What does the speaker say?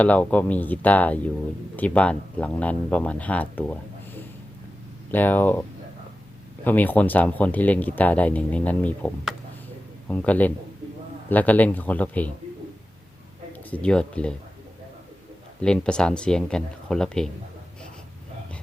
เราก็มีกีตาร์อยู่ที่บ้านหลังนั้นประมาณ5ตัว แล้ว ก็มีคน3คนที่เล่นกีตาร์ได้หนึ่งในนั้นมีผม ผมก็เล่น แล้วก็เล่นกันคนละเพลง สุดยอดไปเลย เล่นประสานเสียงกันคนละเพลง